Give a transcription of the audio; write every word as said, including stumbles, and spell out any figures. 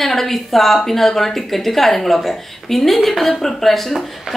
ഞങ്ങളുടെ വിസ, പിന്നെ അതുപോലെ ടിക്കറ്റ് കാര്യങ്ങളൊക്കെ. പിന്നെ ഇനിയിപ്പോൾ ഇത് പ്രിപ്പറേഷൻ.